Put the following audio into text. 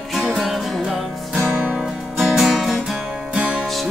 And love.